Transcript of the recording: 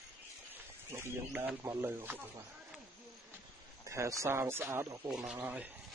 នេះយើងដើរមកលើបងប្អូនបាទខែសាងស្អាតបងប្អូនហើយ។